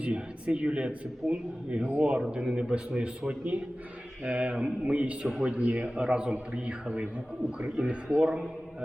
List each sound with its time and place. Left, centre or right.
0.0 s a man's voice: right
2.2 s a man's voice: centre
7.8 s a man's voice: centre